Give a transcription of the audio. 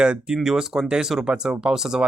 3 दिवस कोणत्याही स्वरूपाचं पावसाचं.